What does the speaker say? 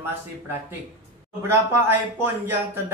Masih praktik. Beberapa iPhone yang